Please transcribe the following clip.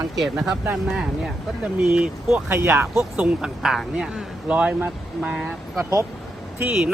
สังเกตนะครับด้านหน้าเนี่ยก็จะมีพวกขยะพวกซุงต่างๆเนี่ยลอยมากระทบที่